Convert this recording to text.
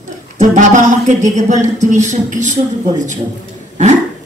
তো বাবা আমাকে ডেকে বললেন, তুমি এসব কি শুরু করেছো? হ্যাঁ?